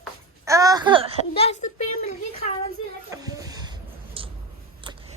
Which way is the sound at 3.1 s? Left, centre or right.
Centre.